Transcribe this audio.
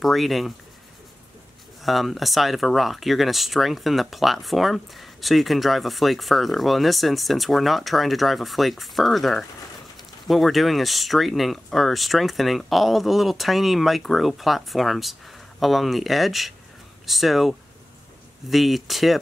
Abrading a side of a rock. You're going to strengthen the platform so you can drive a flake further. Well, in this instance, we're not trying to drive a flake further. What we're doing is straightening or strengthening all the little tiny micro platforms along the edge, so the tip